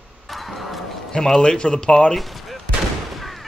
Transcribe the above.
Am I late for the party?